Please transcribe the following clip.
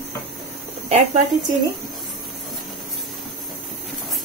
এক বাটি চিনি।